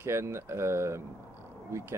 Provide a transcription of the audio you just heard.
can